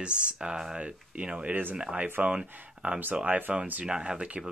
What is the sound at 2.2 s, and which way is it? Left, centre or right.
Speech, right.